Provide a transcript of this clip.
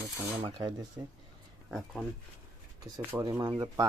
সঙ্গে মাখাই দিছি। এখন কিছু পরিমাণ যে।